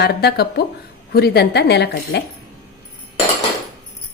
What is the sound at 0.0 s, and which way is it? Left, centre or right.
A woman's voice, left.